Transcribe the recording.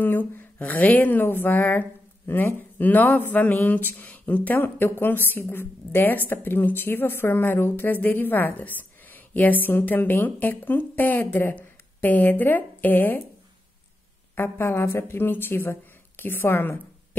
Renovar, né? Novamente. Então, eu consigo, desta primitiva, formar outras derivadas. E assim também é com pedra. Pedra é a palavra primitiva que forma.